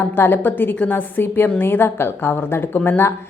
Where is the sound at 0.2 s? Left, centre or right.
Left.